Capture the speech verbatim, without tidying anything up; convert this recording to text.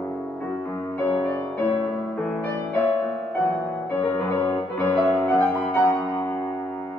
(no speech)